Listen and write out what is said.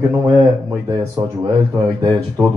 Porque não é uma ideia só de Wellington, é uma ideia de todo